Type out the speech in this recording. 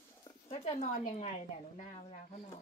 ก็จะนอนยังไงเนี่ยหนูนาเวลาเขานอน